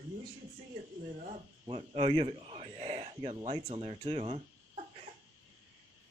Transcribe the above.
You should see it lit up. What? Oh, you have. Oh yeah, you got lights on there too, huh?